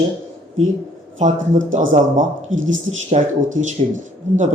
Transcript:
Bir farkındalıkta azalma, ilgisizlik şikayeti ortaya çıkabilir. Bununla